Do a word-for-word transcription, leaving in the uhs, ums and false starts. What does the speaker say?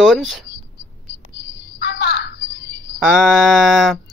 Jones? Apa. Ah.